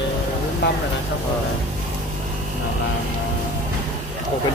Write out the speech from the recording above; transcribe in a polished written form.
Mâm này này, xong rồi nào là. Có cái.